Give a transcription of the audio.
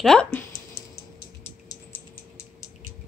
It up.